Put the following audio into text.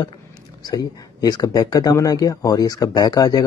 सही है। ये इसका बैक का दामन आ गया और ये इसका बैक आ जाएगा।